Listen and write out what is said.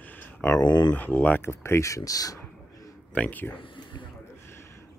Our own lack of patience. Thank you.